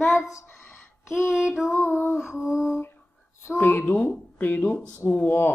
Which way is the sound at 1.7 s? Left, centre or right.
Left.